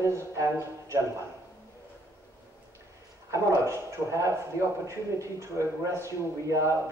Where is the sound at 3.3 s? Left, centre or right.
Right.